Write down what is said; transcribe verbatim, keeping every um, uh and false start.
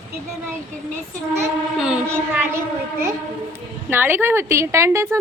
ಇದು ನಾ ten days ಇರ್ತೆ. ಹ್ಞೂ. ನಾಳೆಗೆ ಹೋಯ್ತೆ. ನಾಳೆಗೆ ಹೋಯ್ತಿ ಟೆನ್ ಡೇಸ್.